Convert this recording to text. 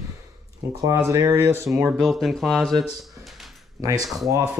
Little closet area, some more built-in closets. Nice cloth.